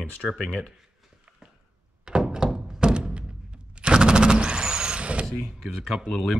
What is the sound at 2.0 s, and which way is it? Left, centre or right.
Thunk, centre.